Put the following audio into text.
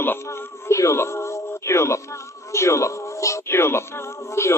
Killer, killer, killer, killer, killer.